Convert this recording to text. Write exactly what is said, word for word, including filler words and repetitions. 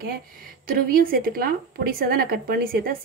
துருவியும் சேர்த்துக்கலாம், பொடிசாக தான் நான் கட் பண்ணி சேர்த்தா.